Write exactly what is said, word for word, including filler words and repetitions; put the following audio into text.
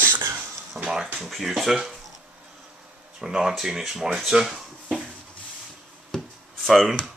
And my computer. It's my nineteen inch monitor. Phone.